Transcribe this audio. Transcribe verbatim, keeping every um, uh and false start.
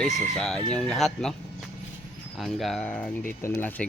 So sa inyong lahat, no. Hanggang dito na lang.